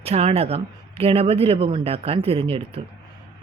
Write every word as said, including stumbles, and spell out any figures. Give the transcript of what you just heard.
ചാണകം ഗണപതി രൂപമുണ്ടാക്കാൻ തിരഞ്ഞെടുത്തു.